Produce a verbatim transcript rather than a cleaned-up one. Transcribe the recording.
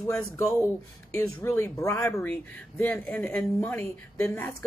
West's goal is really bribery, then and, and money, then that's